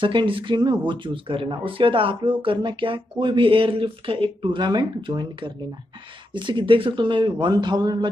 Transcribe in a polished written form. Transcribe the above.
Second screen में वो choose कर लेना। उसके बाद आप लोगों को करना क्या है, कोई भी एयरलिफ्ट का एक टूर्नामेंट ज्वाइन कर लेना है। जैसे कि देख सकते हो मैं 1000 वाला।